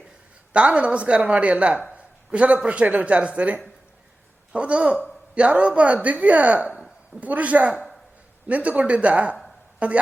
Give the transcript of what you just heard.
ತಾನು ನಮಸ್ಕಾರ ಮಾಡಿ ಎಲ್ಲ ಕುಶಲ ಪ್ರಶ್ನೆ ಎಲ್ಲ ವಿಚಾರಿಸ್ತಾರೆ. ಹೌದು, ಯಾರೋ ಒಬ್ಬ ದಿವ್ಯ ಪುರುಷ ನಿಂತುಕೊಂಡಿದ್ದ, ಅದು.